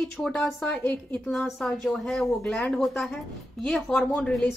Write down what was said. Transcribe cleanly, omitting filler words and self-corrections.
छोटा सा एक इतना सा जो है वो ग्लैंड होता है, ये हार्मोन रिलीज।